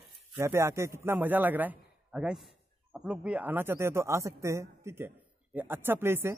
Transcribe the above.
यहाँ पे आके कितना मज़ा लग रहा है। और गाइस आप लोग भी आना चाहते हैं तो आ सकते हैं, ठीक है, ये अच्छा प्लेस है।